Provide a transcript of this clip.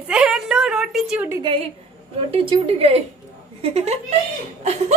लो रोटी छूट गई, रोटी छूट गई।